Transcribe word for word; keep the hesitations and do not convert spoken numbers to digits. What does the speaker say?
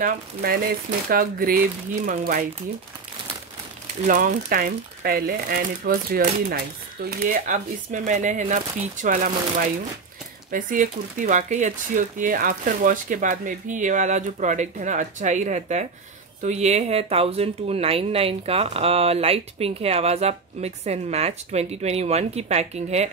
मैंने इसमें का ग्रे भी मंगवाई थी लॉन्ग टाइम पहले and it was really nice. तो ये अब इसमें मैंने है ना पीच वाला मंगवाई हूँ। वैसे ये कुर्ती वाकई अच्छी होती है, आफ्टर वॉश के बाद में भी ये वाला जो प्रोडक्ट है ना अच्छा ही रहता है। तो ये है thousand two nine nine का, लाइट पिंक है, आवाज़ा mix and match twenty twenty one की पैकिंग है।